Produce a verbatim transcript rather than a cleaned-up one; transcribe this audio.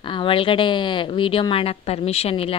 ಒಳಗಡೆ ವೀಡಿಯೋ ಮಾಡೋಕ್ಕೆ ಪರ್ಮಿಷನ್ ಇಲ್ಲ.